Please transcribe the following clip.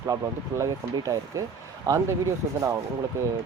Slab வந்து ஃபுல்லாகவே complete ஆகிருக்கு. அந்த வீடியோஸ் வந்து நான் உங்களுக்கு.